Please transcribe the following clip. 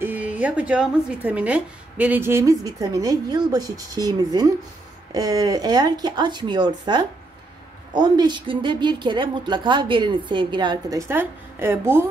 Yapacağımız vitamini, vereceğimiz vitamini yılbaşı çiçeğimizin eğer ki açmıyorsa 15 günde bir kere mutlaka veriniz sevgili arkadaşlar. Bu